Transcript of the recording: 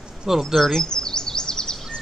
A little dirty.